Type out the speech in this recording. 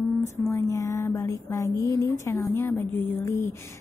Semuanya, balik lagi di channelnya Baju Yuli.